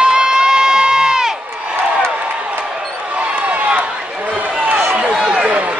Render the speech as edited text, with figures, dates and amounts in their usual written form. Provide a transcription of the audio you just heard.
Smoke it down.